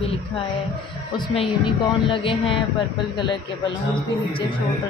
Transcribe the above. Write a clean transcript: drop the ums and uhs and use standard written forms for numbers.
लिखा है, उसमें यूनिकॉर्न लगे हैं, पर्पल कलर के बलून्स भी नीचे शो।